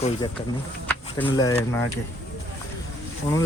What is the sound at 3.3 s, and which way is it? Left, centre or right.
Speech, centre.